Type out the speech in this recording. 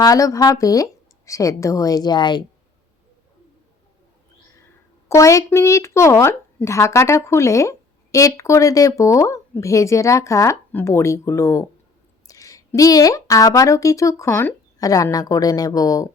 ভালোভাবে সেদ্ধ হয়ে যায়। কয়েক মিনিট পর ঢাকাটা খুলে এড করে দেব ভেজে রাখা বড়িগুলো। দিয়ে আবারও কিছুক্ষণ রান্না করে নেব।